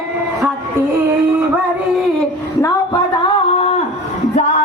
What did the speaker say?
हत्तीवरी नौपदा. जा.